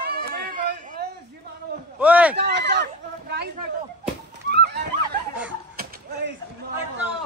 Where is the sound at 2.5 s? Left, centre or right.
Right.